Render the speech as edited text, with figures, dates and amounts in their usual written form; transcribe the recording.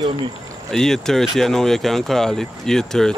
8:30, I know you can call it 8:30.